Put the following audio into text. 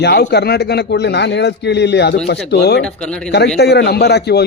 ಯಾವ ಕರ್ನಾಟಕನ ಕೊಡ್ಲಿ? ನಾನು ಹೇಳೋದ್ ಕೇಳಿ ಇಲ್ಲಿ. ಅದು first Government of Karnataka. Correct ಆಗಿರೋ ನಂಬರ್ ಹಾಕಿ.